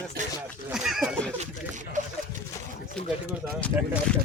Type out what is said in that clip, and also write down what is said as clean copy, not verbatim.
సిక్స్లు గట్టి కొడతా.